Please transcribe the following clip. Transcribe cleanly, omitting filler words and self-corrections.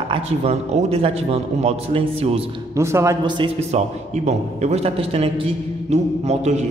Ativando ou desativando o modo silencioso no celular de vocês, pessoal. E bom, eu vou estar testando aqui no Moto G.